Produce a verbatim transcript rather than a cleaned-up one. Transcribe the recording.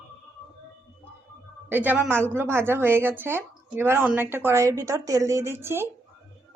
এই যে আমার মাছগুলো ভাজা হয়ে গেছে। এবার অন্য একটা কড়াইয়ের ভিতর তেল দিয়ে দিচ্ছি।